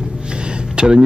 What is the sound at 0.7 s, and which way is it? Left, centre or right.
Speech, right.